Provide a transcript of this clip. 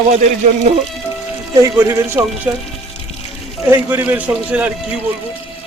আমাদের জন্য এই গরিবের সংসার, এই গরিবের সংসার আর কি বলবো।